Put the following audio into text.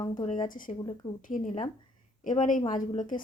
ধরে গেছে, সেগুলোকে উঠিয়ে নিলাম। এবার এই মাছগুলোকে